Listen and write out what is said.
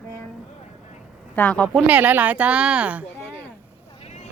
แม่น จ้าขอบคุณแม่หลาย ๆ จ้า จ้า